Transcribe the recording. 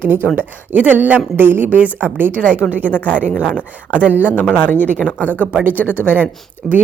ടെക്നിക്കുണ്ട്. ഇതെല്ലാം daily base updated ആയിക്കൊണ്ടിരിക്കുന്ന കാര്യങ്ങളാണ്. അതെല്ലാം നമ്മൾ അറിഞ്ഞിരിക്കണം. അതൊക്കെ പഠിച്ചെടുത്ത് വരാൻ.